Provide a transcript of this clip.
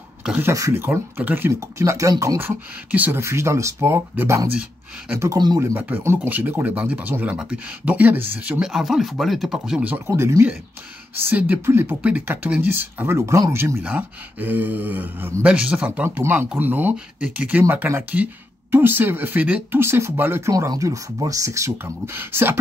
Quelqu'un qui a fui l'école, quelqu'un qui a un cancre, qui se réfugie dans le sport des bandits. Un peu comme nous, les Mbappé. On nous considère comme des bandits parce qu'on joue Mbappé. Donc, il y a des exceptions. Mais avant, les footballeurs n'étaient pas considérés comme des lumières. C'est depuis l'épopée des 90, avec le grand Roger Milla, Bel Joseph Antoine, Thomas Nkono et Keke Makanaki, tous ces fédés, tous ces footballeurs qui ont rendu le football sexy au Cameroun. C'est après